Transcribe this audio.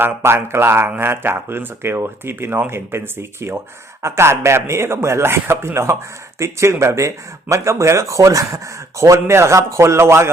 ปานกลางฮะจากพื้นสเกลที่พี่น้องเห็นเป็นสีเขียว อากาศแบบนี้ก็เหมือนอะไรครับพี่น้องติดชึ่งแบบนี้ มันก็เหมือนกับคน คนเนี่ยแหละครับ คนระวัง